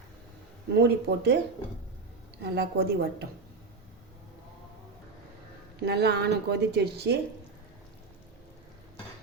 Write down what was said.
மூடி போட்டு நல்லா கொதி வரட்டும். நல்லா ஆணம் கொதிச்சிடுச்சு.